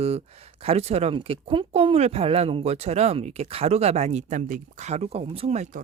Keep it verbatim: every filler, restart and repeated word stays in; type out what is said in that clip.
가루처럼 이렇게 콩고물을 발라 놓은 것처럼 이렇게 가루가 많이 있답니다. 가루가 엄청 많이 떨어.